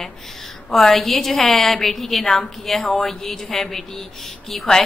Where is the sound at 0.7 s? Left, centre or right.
Centre.